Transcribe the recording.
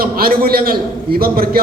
ആനുകൂല്യങ്ങൾ ഇവൻ.